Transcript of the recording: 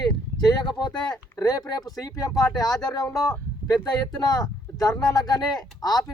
చేయకపోతే రేపు CPM party ఆధ్వర్యంలో పెద్ద ఎత్తున ధర్నాలకు కానీ.